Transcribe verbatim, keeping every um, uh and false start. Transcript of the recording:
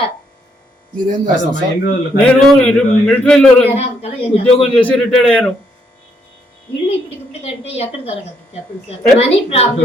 మీరేం చేస్తారు సార్? ఎన్ని రోజులు నేను మిలిటరీలో ఉద్యోగం చేసి రిటైర్డ్ అయ్యాను. ఇల్లు ఇప్పటికిప్పుడు కంటే ఎక్కడ దొరకదు చెప్పండి sir. Money problem.